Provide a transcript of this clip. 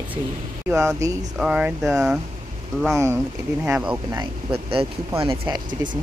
To you. You all, these are the long. It didn't have overnight, but the coupon attached to this.